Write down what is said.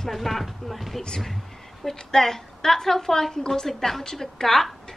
My feet, which there, that's how far I can go. It's like that much of a gap.